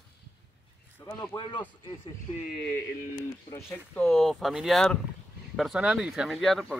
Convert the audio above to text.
Tocando Pueblos es el proyecto familiar, personal y familiar, porque